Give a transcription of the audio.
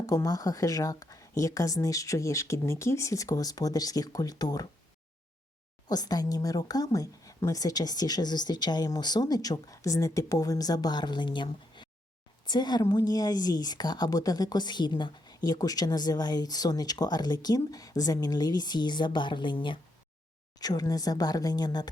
Комаха-хижак, яка знищує шкідників сільськогосподарських культур. Останніми роками ми все частіше зустрічаємо сонечок з нетиповим забарвленням. Це гармонія азійська або далекосхідна, яку ще називають сонечко Арлекін за мінливість її забарвлення. Чорне забарвлення над